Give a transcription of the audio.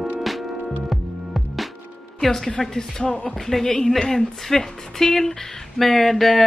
Jag ska faktiskt ta och lägga in en tvätt till med